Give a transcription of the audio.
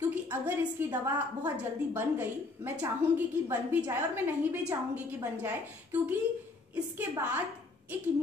क्योंकि अगर इसकी दवा बहुत जल्दी बन गई, मैं चाहूंगी कि बन भी जाए और मैं नहीं भी चाहूंगी कि बन जाए, क्योंकि इसके बाद एक।